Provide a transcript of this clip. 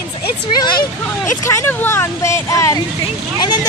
It's really, it's kind of long, but and then.